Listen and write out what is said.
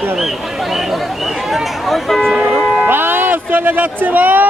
বাস চলে যাচ্ছে বাস।